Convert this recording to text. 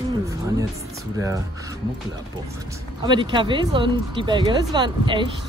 Wir fahren jetzt zu der Schmugglerbucht. Aber die Cafés und die Bagels waren echt